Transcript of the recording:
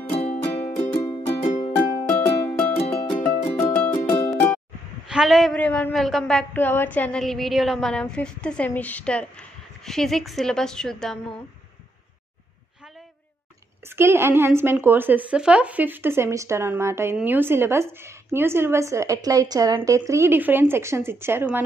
Hello everyone, welcome back to our channel. ఈ వీడియోలో మనం fifth semester physics syllabus చూద్దాము. Hello. Skill enhancement courses for fifth semester అనమాట. New syllabus ఎట్లా ఇచ్చారంటే 3 డిఫరెంట్ సెక్షన్స్ ఇచ్చారు. మనం.